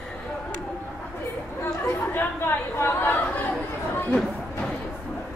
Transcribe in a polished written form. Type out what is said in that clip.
Galiba.